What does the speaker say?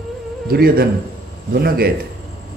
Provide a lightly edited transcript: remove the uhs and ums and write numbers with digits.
दुर्योधन दोनों गए थे।